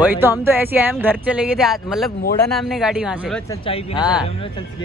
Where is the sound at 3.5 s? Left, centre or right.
Centre.